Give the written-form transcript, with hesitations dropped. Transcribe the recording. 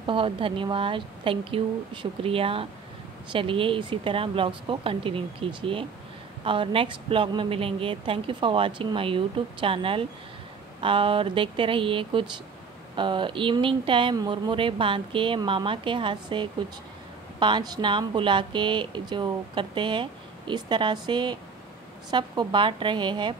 बहुत धन्यवाद, thank you, शुक्रिया। चलिए इसी तरह ब्लॉग्स को कंटिन्यू कीजिए और नेक्स्ट ब्लॉग में मिलेंगे। Thank you for watching my YouTube channel. और देखते रहिए कुछ इवनिंग टाइम मुरमुरे बांध के मामा के हाथ से कुछ 5 नाम बुला के जो करते हैं, इस तरह से सबको बांट रहे हैं।